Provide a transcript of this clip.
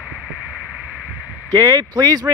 Gabe, please.